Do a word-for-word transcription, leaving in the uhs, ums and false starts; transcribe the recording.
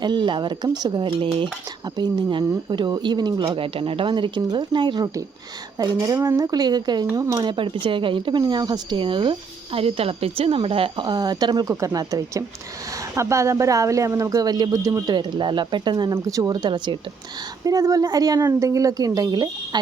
എല്ലാവർക്കും സുഖമല്ലേ? അപ്പോൾ ഇന്ന് ഞാൻ ഒരു ഈവനിങ് വ്ളോഗായിട്ടാണ് കേട്ടോ വന്നിരിക്കുന്നത്. Night routine. വൈകുന്നേരം വന്ന് കുളിയൊക്കെ കഴിഞ്ഞു, മോനെ പഠിപ്പിച്ചൊക്കെ കഴിഞ്ഞിട്ട് പിന്നെ ഞാൻ ഫസ്റ്റ് ചെയ്യുന്നത് അരി തിളപ്പിച്ച് നമ്മുടെ തെർമൽ കുക്കറിനകത്ത് വയ്ക്കും. അപ്പോൾ അതാകുമ്പോൾ രാവിലെ ആകുമ്പോൾ നമുക്ക് വലിയ ബുദ്ധിമുട്ട് വരില്ലല്ലോ, പെട്ടെന്ന് തന്നെ നമുക്ക് ചോറ് തിളച്ച് കിട്ടും. പിന്നെ അതുപോലെ അരിയാൻ എന്തെങ്കിലുമൊക്കെ ഉണ്ടെങ്കിൽ.